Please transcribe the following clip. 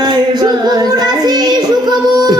সুখবর আছে, সুখবর।